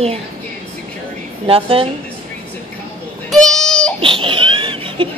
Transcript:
Nothing?